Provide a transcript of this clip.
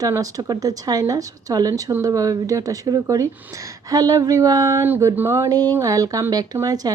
নষ্ট করতে চাই না। চলেন সুন্দরভাবে ভিডিওটা শুরু করি। Hello everyone, good morning, welcome back to my channel.